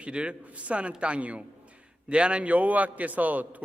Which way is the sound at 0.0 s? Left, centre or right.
Right.